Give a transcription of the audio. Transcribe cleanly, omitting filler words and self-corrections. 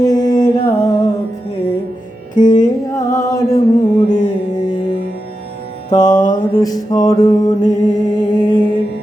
রাখে কে আর মোরে, তার স্মরণে।